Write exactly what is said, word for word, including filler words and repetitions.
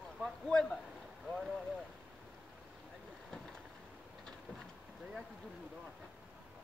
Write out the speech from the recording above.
Спокойно. Давай, давай, давай. Да я тебя держу, давай.